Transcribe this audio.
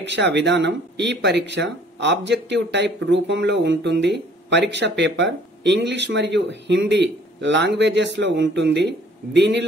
పరీక్షా విధానం: ఈ పరీక్ష ఆబ్జెక్టివ్ టైప్ రూపంలో ఉంటుంది. పరీక్ష పేపర్ ఇంగ్లీష్ మరియు హిందీ లాంగ్వేజెస్ లో ఉంటుంది. దీనిలో